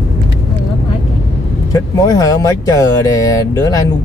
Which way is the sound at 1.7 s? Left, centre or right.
Centre.